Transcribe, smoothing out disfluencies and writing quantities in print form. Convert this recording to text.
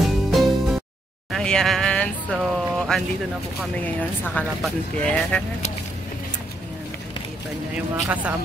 Ayan, so andito na po kami ngayon sa Calapan Pier. Ayan, nakikita niyo yung mga kasama.